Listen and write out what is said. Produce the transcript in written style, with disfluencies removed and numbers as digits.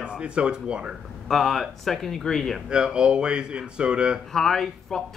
So it's water. Second ingredient. Always in soda. High fructose.